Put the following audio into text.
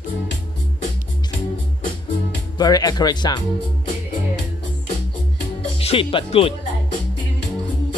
Very accurate sound. It is. Cheap but good.